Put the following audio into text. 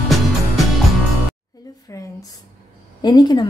Hello friends, இன்றைக்கி நம்ம